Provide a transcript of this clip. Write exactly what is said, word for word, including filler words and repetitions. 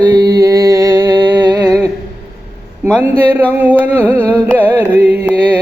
மந்திரம் ஒன்றறியே.